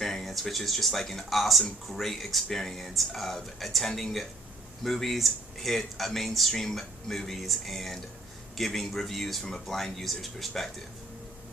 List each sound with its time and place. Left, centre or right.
0.0 s speech: centre